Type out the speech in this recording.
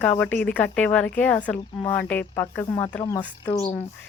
కాబట్టి ఇది కట్టే వరకే అసలు అంటే పక్కకు మాత్రం మస్తు.